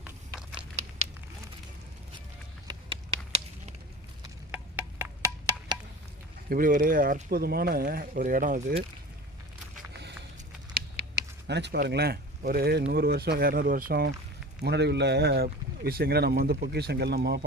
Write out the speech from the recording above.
இப்படி ஒரு அற்புதமான ஒரு இடம் அது. நினச்சி பாருங்களேன், ஒரு 100 வருஷம் 200 வருஷம் முன்னாடி உள்ள விஷயங்களை நம்ம வந்து பொக்கிஷங்கள் நம்ம.